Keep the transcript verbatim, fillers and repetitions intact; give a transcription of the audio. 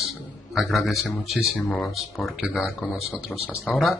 Agradece muchísimo por quedar con nosotros hasta ahora.